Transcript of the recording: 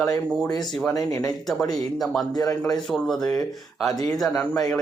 மூடி சிவனை நினைத்தபடி இந்த மந்திரங்களை சொல்வது அதீத நன்மைகளை.